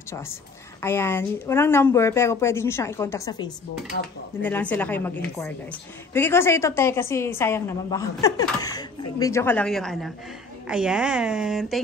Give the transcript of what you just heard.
Chos. Ayan, walang number pero pwede nyo siyang i-contact sa Facebook. Opo. Doon na lang sila kayo mag-inquire, guys. Bigay ko sa ito, te, kasi sayang naman baka. Video ko lang yung ano. Ayan. Thank